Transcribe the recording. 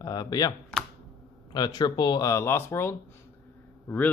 But yeah, triple Lost World. Really